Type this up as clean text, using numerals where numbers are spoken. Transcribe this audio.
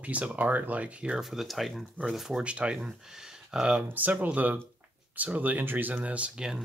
Piece of art like here for the Titan or the Forged Titan. Several of the entries in this, again,